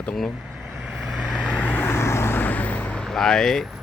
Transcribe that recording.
ตรงนู้น หลาย